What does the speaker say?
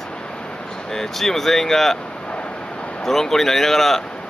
チーム全員が泥んこになりながら。